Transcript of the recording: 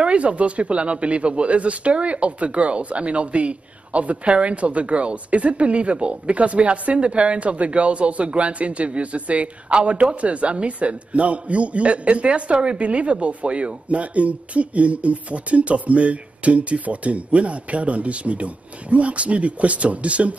Stories of those people are not believable. Is the story of the girls, I mean, of the parents of the girls, is it believable? Because we have seen the parents of the girls also grant interviews to say, our daughters are missing. Now, is their story believable for you? Now, in 14th of May 2014, when I appeared on this medium, you asked me the question, the same.